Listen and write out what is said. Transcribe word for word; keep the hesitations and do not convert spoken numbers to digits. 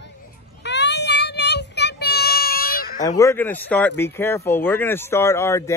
Hello, Mister B. And we're gonna start, be careful, we're gonna start our day.